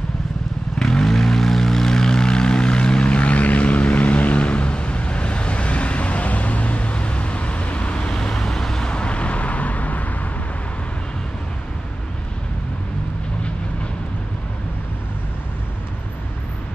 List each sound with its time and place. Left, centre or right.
0.7 s vehicle: centre; by 8.1 s left
8.1 s vehicle: centre; by 10.0 s left